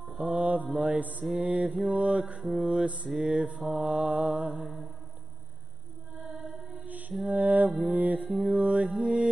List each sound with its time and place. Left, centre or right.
0.3 s mantra: right
1.2 s mantra: centre
1.5 s mantra: right
3.6 s mantra: centre
3.9 s mantra: centre
6.9 s music: right
7.8 s mantra: right